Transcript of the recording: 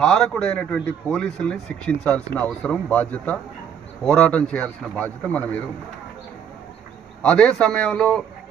కారకుడైనటువంటి పోలీసుల్ని శిక్షించాల్సిన అవసరం, బాధ్యత, పోరాటం చేయాల్సిన బాధ్యత మన మీద ఉంది. అదే సమయంలో